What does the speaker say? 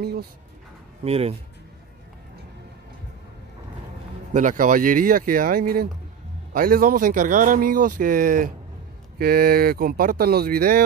Amigos, miren. De la caballería que hay, miren. Ahí les vamos a encargar, amigos, que compartan los videos.